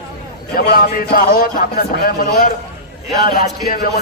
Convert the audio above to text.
त्यामुळे आम्ही इथं आहोत आपल्या सगळ्यांबरोबर या राजकीय व्यवस्था.